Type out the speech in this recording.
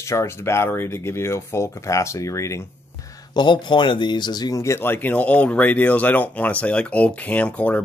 Discharge the battery to give you a full capacity reading. The whole point of these is you can get, like, you know, old radios. I don't want to say like old camcorder.